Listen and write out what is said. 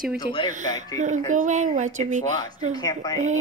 The letter factory because Go away, watch me. it's lost. I can't find it.